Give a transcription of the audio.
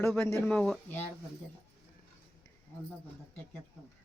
ಎರಡು ಬಂದಿಲ್ಲ ಮಾವು. ಯಾರು ಬಂದಿಲ್ಲ, ಒಂದ ಬಂದ ಟೆಕ್ಕೆತ್ಕೊಂಡು.